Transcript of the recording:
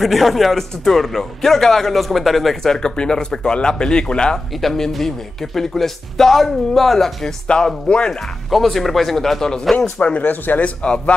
Opinión y ahora es tu turno. Quiero que abajo en los comentarios me dejes saber qué opinas respecto a la película. Y también dime, ¿qué película es tan mala que está buena? Como siempre, puedes encontrar todos los links para mis redes sociales abajo.